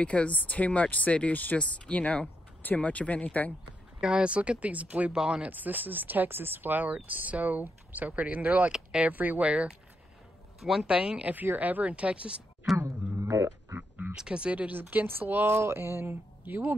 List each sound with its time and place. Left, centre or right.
0.0 s speech: left
4.0 s speech: right
5.1 s speech: centre
5.5 s speech: right
9.4 s speech: right
10.6 s speech: centre
10.9 s speech: right
12.7 s mantra: right
14.1 s speech: centre
14.5 s speech: right
16.4 s speech: right